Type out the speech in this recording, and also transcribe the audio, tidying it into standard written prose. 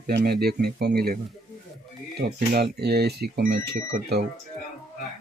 हमें देखने को मिलेगा। तो फिलहाल ये आईसी को मैं चेक करता हूँ।